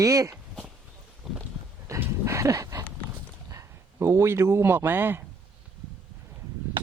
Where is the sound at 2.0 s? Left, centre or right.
Right.